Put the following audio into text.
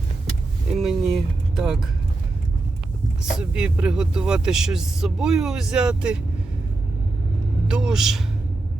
І мені так собі приготувати щось з собою взяти. Душ.